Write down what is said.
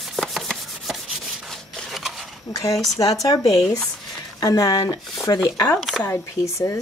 Okay, so that's our base. And then for the outside pieces,